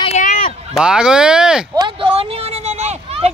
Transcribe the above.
यार। भाग ओए। ओ दो नहीं होने देने।